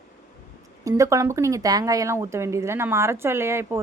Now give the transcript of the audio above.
இந்த குழம்புக்கு நீங்கள் தேங்காயெல்லாம் ஊற்ற வேண்டியதில்லை. நம்ம அரைச்சோம் இல்லையா, இப்போ.